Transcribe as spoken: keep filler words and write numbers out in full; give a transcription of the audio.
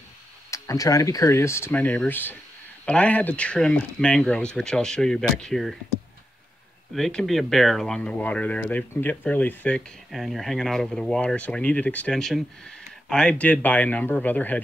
I'm trying to be courteous to my neighbors, but I had to trim mangroves, which I'll show you back here. They can be a bear along the water there. They can get fairly thick and you're hanging out over the water, so I needed extension. I did buy a number of other hedges.